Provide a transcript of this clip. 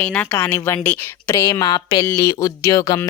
అయినా కానివ్వండి, ప్రేమ, పెళ్ళి, ఉద్యోగం,